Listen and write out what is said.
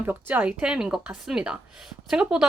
벽지 아이템인 것 같습니다. 생각보다.